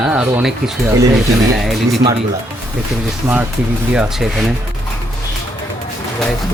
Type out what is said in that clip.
আরও অনেক কিছু আছে এখানে। LED TV, হ্যাঁ, এলইডি টিভি স্মার্টগুলা। দেখতে পাচ্ছি, স্মার্ট টিভিগুলি আছে এখানে। রাইস।